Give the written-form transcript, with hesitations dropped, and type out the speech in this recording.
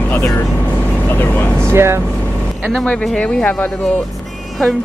Other ones. Yeah. And then over here we have our little home.